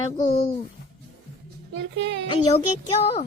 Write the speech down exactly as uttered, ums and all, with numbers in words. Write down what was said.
말고. 이렇게. 아니, 여기에 껴.